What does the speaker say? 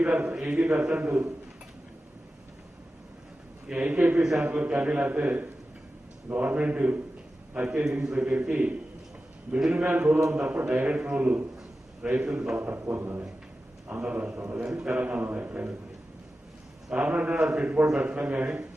80% ఈ ఐకేపీ సెంటర్లకు కానీ లేకపోతే గవర్నమెంట్ పర్చేసింగ్ దగ్గరికి middle man role ఉంది తప్ప డైరెక్ట్ రోల్ రైతులు బాగా తక్కువ ఉంది ఆంధ్ర రాష్ట్రంలో కానీ తెలంగాణలో ఎక్కడైనా సరే. కారణం ఏంటంటే పెట్టుబడి పెట్టడం కానీ.